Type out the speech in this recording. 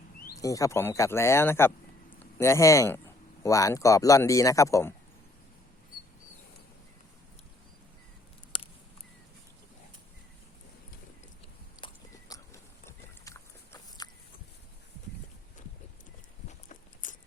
นี่ครับผมกัดแล้วนะครับ เนื้อแห้งหวานกรอบร่อนดีนะครับผม